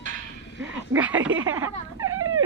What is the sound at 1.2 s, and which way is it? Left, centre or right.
Speech, right.